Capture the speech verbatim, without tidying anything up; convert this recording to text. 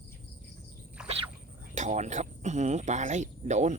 ถอนครับอื้อหือปลาอะไรโดน